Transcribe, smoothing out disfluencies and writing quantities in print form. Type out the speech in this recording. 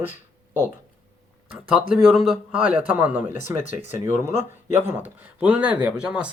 Oldu. Tatlı bir yorumdu. Hala tam anlamıyla simetri ekseni yorumunu yapamadım. Bunu nerede yapacağım?